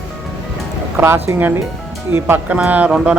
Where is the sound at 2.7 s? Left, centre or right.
Right.